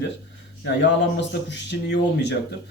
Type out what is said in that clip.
Yani yağlanması da kuş için iyi olmayacaktır.